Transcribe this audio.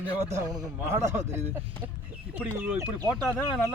பார்த்தா உனக்கு மாடாக தெரியுது. இப்படி இப்படி போட்டாதான் நல்லா.